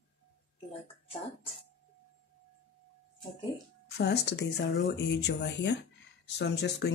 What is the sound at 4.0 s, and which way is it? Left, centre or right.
Speech, left.